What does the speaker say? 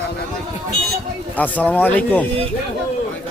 আসসালামু আলাইকুম।